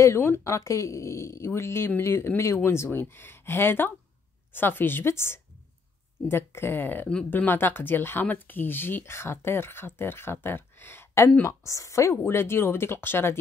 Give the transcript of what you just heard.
لون راه كيولي مليون زوين. هذا صافي جبت داك بالمذاق ديال الحامض كيجي خطير خطير خطير. اما صفيوه ولا ديروه بديك القشرة.